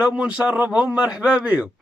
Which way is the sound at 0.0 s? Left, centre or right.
Centre.